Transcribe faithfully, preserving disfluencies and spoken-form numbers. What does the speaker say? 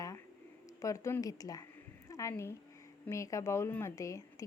परतून घेतला आणि मी एका बाऊलमध्ये ती.